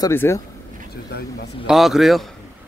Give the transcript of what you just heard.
살이세요? 제 나이 좀 많습니다. 아, 그래요?